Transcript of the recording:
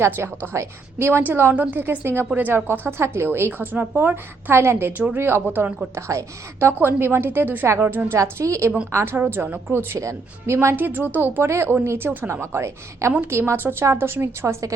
যাত্রী আহত হয়। বিমানটি লন্ডন থেকে সিঙ্গাপুরে যাওয়ার কথা থাকলেও এই ঘটনার পর থাইল্যান্ডে জরুরি অবতরণ করতে হয়। তখন বিমানটিতে 211 জন যাত্রী এবং 18 জন ক্রু ছিলেন। বিমানটি দ্রুত উপরে ও নিচে ওঠানামা করে, এমনকি মাত্র 4.6 সেকেন্ড।